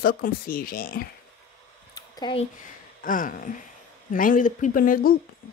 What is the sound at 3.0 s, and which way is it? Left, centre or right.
A woman's voice, left.